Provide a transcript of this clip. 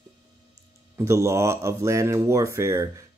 The law of land and warfare.